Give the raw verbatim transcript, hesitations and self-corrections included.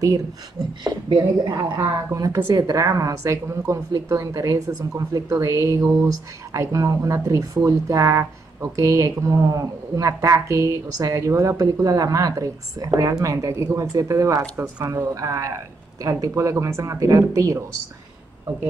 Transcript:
Viene a, a- con una especie de drama, o sea, hay como un conflicto de intereses, un conflicto de egos, hay como una trifulca, ¿ok? Hay como un ataque, o sea, yo veo la película La Matrix, realmente, aquí con el siete de bastos, cuando a- al tipo le comienzan a tirar tiros, ¿ok?